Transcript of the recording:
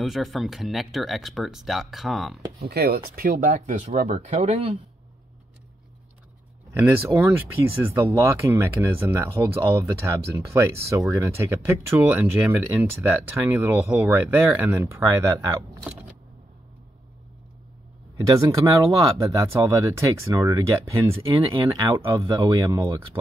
Those are from connectorexperts.com. Okay, let's peel back this rubber coating. And this orange piece is the locking mechanism that holds all of the tabs in place. So we're gonna take a pick tool and jam it into that tiny little hole right there and then pry that out. It doesn't come out a lot, but that's all that it takes in order to get pins in and out of the OEM Molex plug.